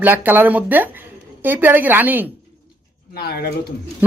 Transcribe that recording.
Black কালারের মধ্যে। এই পেয়ারা কি রানিং? না, এটা নতুন।